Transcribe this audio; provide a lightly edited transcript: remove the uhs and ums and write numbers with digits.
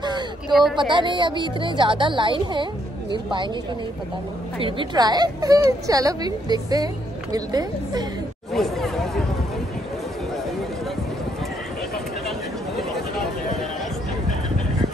तो पता नहीं अभी इतने ज़्यादा लाइन है, मिल पाएंगे कि नहीं पता नहीं, फिर भी ट्राई। चलो फिर देखते हैं, मिलते हैं।